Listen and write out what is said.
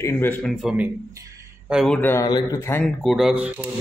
Investment for me. I would like to thank Godox for